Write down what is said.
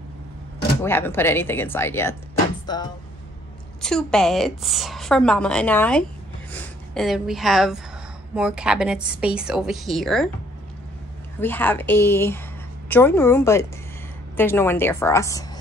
We haven't put anything inside yet. That's the two beds for Mama and I. And then we have more cabinet space over here. We have a joint room, but there's no one there for us.